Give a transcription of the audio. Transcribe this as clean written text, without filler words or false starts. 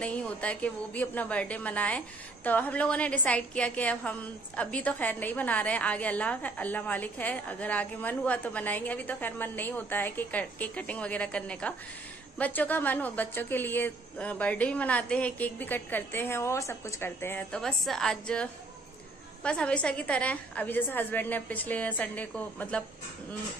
नहीं होता है कि वो भी अपना बर्थडे मनाएं। तो हम लोगों ने डिसाइड किया कि अब हम अभी तो खैर नहीं मना रहे हैं, आगे अल्लाह मालिक है, अगर आगे मन हुआ तो मनाएंगे। अभी तो खैर मन नहीं होता है कि केक कटिंग वगैरह करने का। बच्चों का मन हो, बच्चों के लिए बर्थडे भी मनाते हैं, केक भी कट करते हैं और सब कुछ करते हैं। तो बस आज बस हमेशा की तरह अभी जैसे हस्बैंड ने पिछले संडे को मतलब।